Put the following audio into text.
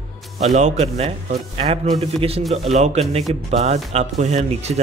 Allow करना है। और ऐप नोटिफिकेशन को अलाउ करने के बाद आपको यहाँ नीचे।